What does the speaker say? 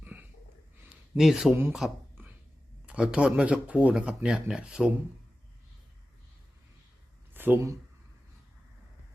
นี่ซุ้มครับ ขอโทษเมื่อสักครู่นะครับ เนี่ยซุ้ม ซุ้ม